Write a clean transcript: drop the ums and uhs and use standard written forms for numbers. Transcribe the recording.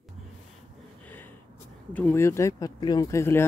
Думаю, дай под пленкой гляну.